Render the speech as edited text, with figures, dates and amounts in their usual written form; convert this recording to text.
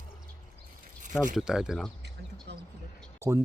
다음 주 따야 되나? 안타까운 기록.